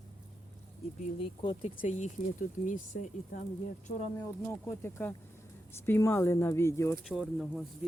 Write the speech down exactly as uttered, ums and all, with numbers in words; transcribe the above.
І білий котик, це їхнє тут місце. І там є. Вчора ми одного котика спіймали на відео чорного з.